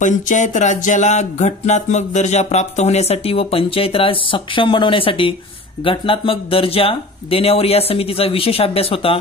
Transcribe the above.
पंचायत राज्याला घटनात्मक दर्जा प्राप्त होण्यासाठी व पंचायत राज सक्षम बनवण्यासाठी घटनात्मक दर्जा देण्यावर या समितीचा विशेष अभ्यास होता.